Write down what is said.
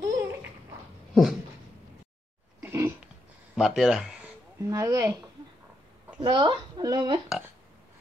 បាត់ទៀត នៅឯលើលើមើល។